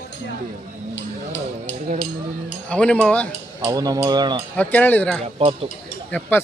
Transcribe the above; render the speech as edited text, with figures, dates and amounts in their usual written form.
ಅವು ನಿಮ್ಮವ? ಅವು ನಮ್ಮವೇ ಅಣ್ಣ. ಅವಕ್ಕೇನು ಹೇಳಿದ್ರ? 70. 70.